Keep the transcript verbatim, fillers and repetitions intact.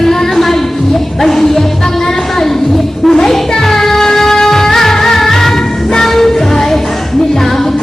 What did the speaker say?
மல்லிய வள்ளிய பங்கன பள்ளிய உழைத்தான் நங்காய் நிலாமு.